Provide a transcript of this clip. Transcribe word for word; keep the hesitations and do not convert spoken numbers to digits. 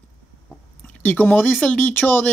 Y como dice el dicho de